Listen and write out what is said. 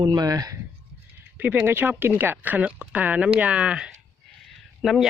มา พี่เพนก็ชอบกินกับขนมน้ำยา